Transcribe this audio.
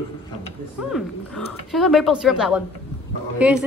She got maple syrup, that one. Here's